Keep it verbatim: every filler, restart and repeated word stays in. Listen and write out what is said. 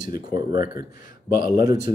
To the court record. But a letter to